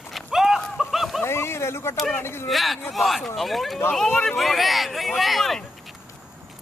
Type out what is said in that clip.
नहीं, रेलू कट्टा बनाने की जरूरत नहीं है। Come on. Don't worry, where you at? Where you at?